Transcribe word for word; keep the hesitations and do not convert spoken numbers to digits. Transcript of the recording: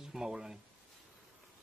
ស្មូលនេះ។